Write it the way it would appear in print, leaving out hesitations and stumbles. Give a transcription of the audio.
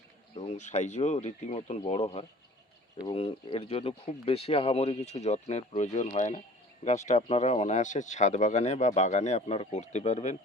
এবং সাইজও রীতিমতন বড় হয় এবং এর জন্য খুব বেশি আহামরি কিছু যত্নের প্রয়োজন হয় না। গাছটা আপনারা অনায়াসে ছাদ বাগানে বা বাগানে আপনারা করতে পারবেন।